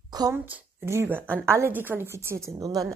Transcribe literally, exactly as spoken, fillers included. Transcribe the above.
Kommt rüber an alle, die qualifiziert sind und an